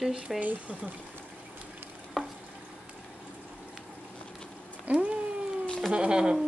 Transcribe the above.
Face.